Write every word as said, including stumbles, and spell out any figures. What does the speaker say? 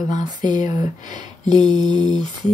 Ben, c'est euh, les,